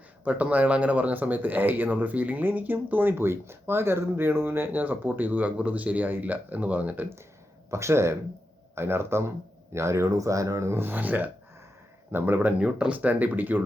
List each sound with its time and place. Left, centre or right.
0.3 s speech: right
7.7 s speech: right